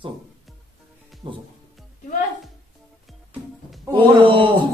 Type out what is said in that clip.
そう。どうぞ。いきます。おお。